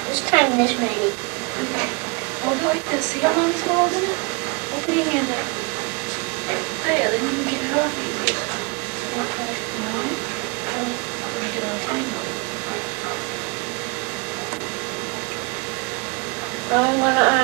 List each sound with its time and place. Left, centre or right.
0.1 s a woman's voice: right
2.4 s speech: right
6.5 s speech: right
16.7 s speech: right